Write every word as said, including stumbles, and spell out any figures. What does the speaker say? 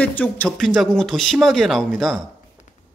쪽 접힌 자국은 더 심하게 나옵니다.